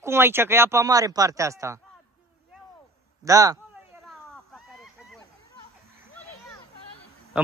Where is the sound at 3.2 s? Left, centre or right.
Centre.